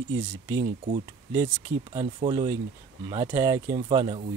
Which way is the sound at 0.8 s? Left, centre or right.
Right.